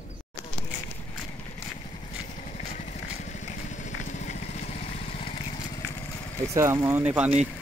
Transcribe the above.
দেখছো আমনি পানি।